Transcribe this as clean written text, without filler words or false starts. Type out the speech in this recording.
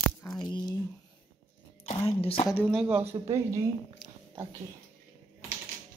Aí... Ai, meu Deus, cadê o negócio? Eu perdi. Tá aqui.